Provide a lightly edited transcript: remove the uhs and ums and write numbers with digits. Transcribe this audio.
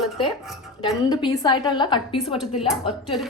രണ്ട് പീസായിട്ടുള്ള cut piece പറ്റത്തില്ല, ഒറ്റ ഒരു.